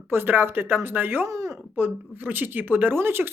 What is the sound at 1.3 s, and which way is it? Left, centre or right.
Speech, right.